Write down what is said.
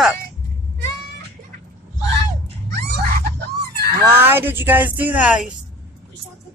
Why did you guys do that?